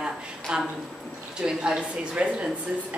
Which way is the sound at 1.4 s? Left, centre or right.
Centre.